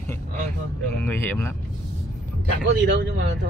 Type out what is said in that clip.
Thôi, được rồi. Nguy hiểm lắm. Chẳng có gì đâu nhưng mà thôi.